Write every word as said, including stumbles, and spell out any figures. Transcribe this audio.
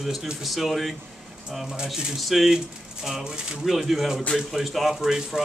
This new facility. Um, as you can see, uh, we really do have a great place to operate from.